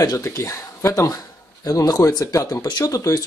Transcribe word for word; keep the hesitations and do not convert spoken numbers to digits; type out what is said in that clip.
Опять же таки, в этом он находится пятым по счету, то есть.